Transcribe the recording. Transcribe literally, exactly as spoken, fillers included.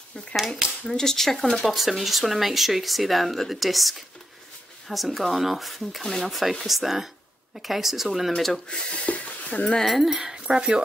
Okay, and then just check on the bottom. You just want to make sure you can see there that the disc hasn't gone off and come in on focus there. Okay, so it's all in the middle. And then grab your